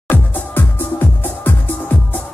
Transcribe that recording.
(no speech)